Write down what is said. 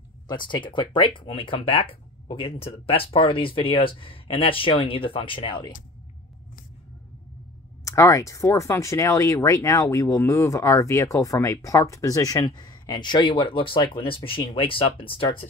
Let's take a quick break. When we come back, we'll get into the best part of these videos, and that's showing you the functionality. All right, for functionality, right now we will move our vehicle from a parked position and show you what it looks like when this machine wakes up and starts its